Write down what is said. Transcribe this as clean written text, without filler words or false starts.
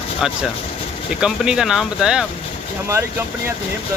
अच्छा, ये कंपनी का नाम बताया आपने? हमारी कंपनी है।